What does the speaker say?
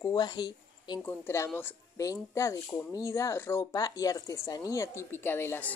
Cubají encontramos venta de comida, ropa y artesanía típica de la zona.